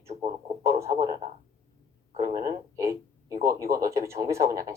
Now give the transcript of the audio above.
입주권을 곧바로 사버려라. 그러면은 이건 어차피 정비사업은 약간.